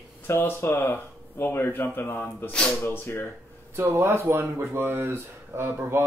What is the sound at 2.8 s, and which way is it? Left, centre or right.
Speech, left.